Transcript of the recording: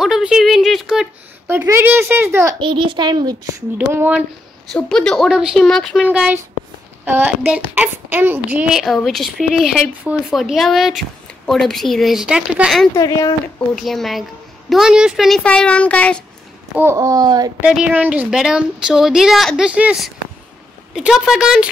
OWC range is good, but reduces the ADS time, which we don't want. So put the OWC marksman, guys. Then FMJ, which is pretty helpful for DRH, OWC Razer Tactica, and 30 round OTM mag. Don't use 25 round, guys. 30 round is better. So this is the top 5 guns.